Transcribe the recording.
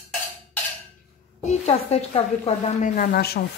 I ciasteczka wykładamy na naszą